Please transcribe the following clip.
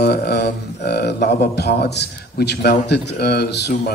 lava pods which melted through my